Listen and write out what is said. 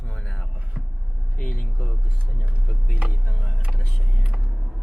Muna ako. Feeling ko gusto niya pagpilitan nga atras siya.